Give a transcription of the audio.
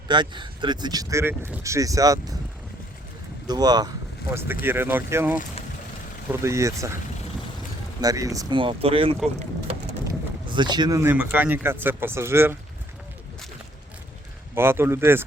5 34 62. Ось такий Renault Kangoo продається на Рівненському авторинку. Зачинений, механіка, це пасажир. Багато людей.